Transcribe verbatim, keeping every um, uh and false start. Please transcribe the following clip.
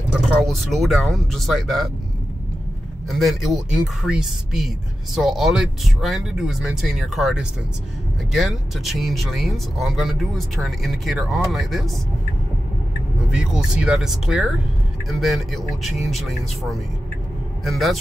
The car will slow down just like that, and then it will increase speed. So all it's trying to do is maintain your car distance. Again, to change lanes, all I'm gonna do is turn the indicator on like this. The vehicle will see that it's clear, and then it will change lanes for me. And that's